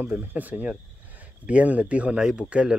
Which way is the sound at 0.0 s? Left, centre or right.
Right.